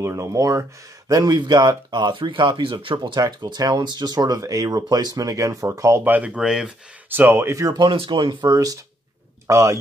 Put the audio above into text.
No More. Then we've got 3 copies of Triple Tactical Talents, just sort of a replacement again for Called by the Grave. So if your opponent's going first,